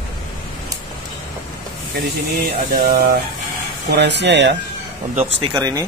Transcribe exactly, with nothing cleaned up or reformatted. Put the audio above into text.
Oke, di sini ada kuresnya ya untuk stiker ini.